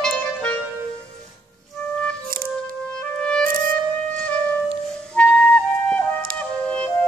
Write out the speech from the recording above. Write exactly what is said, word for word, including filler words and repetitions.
(no speech)